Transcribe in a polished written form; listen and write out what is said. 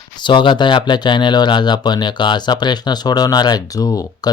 स्वागत आहे आपल्या चॅनलवर. आज आपण एका असा प्रश्न सोडवणार आहे जो.